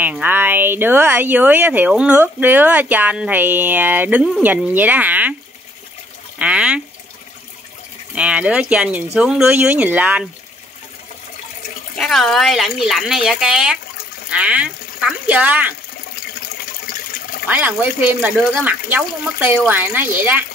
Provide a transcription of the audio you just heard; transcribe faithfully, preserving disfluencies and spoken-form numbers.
Ơi, đứa ở dưới thì uống nước, đứa ở trên thì đứng nhìn vậy đó hả? Hả? Nè, đứa trên nhìn xuống, đứa dưới nhìn lên. Cát ơi, làm gì lạnh này vậy Cát? Hả? Tắm chưa? Mỗi lần quay phim là đưa cái mặt giấu cũng mất tiêu rồi, nó vậy đó.